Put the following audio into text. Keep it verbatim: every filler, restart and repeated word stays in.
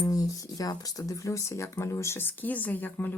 Я просто дивлюся, як малюєш ескізи, як малюєш.